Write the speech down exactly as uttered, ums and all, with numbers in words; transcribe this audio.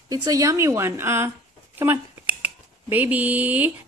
It's a yummy one. Uh, come on. Baby.